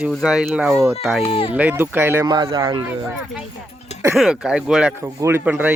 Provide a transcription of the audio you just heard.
जीव जाईल ना हो ताई, लय दुखायलंय माझं अंग. काय गोळ्या खाऊ, गोळी पण राहील.